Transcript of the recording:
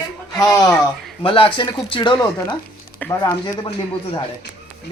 हा, मला अक्षयने खूप चिडवलं होतं ना. बघा, आमच्या इथे पण लिंबूचं झाड आहे.